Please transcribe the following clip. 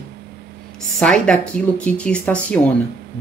Sai daquilo que te estaciona.